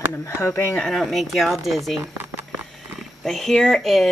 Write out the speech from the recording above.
And I'm hoping I don't make y'all dizzy. But here